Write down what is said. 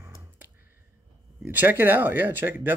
Check it out. Yeah, check.